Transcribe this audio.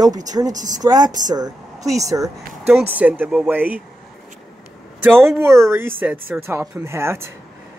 They'll be turned into scrap, sir. Please, sir, don't send them away. Don't worry, said Sir Topham Hatt.